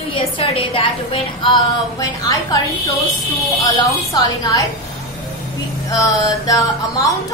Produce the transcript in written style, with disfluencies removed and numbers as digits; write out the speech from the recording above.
Yesterday that when I current flows through a long solenoid, the amount